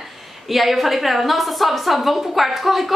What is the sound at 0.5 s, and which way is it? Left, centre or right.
A woman's voice, centre.